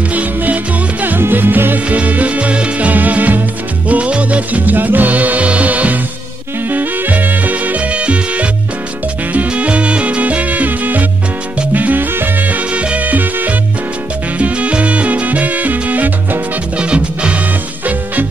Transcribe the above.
Mí me gustan de queso revueltas o de chicharrón.